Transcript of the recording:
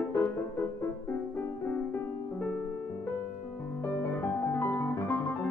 (no speech)